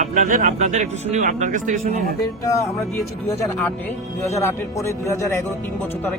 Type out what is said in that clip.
আপনাদের একটু শুনি, আপনার কাছ থেকে শুনি। আমাদেরটা আমরা দিয়েছি 2008-এ, 2008-এর পরে 2011 3 বছর তারা।